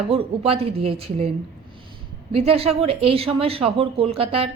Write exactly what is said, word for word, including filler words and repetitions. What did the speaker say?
উপাধি দিয়েছিলেন। বিদ্যাসাগর এই সময় শহর কলকাতার।